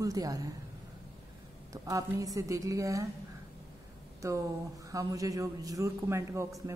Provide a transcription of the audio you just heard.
तैयार है। तो आपने इसे देख लिया है, तो हाँ मुझे जो ज़रूर कमेंट बॉक्स में।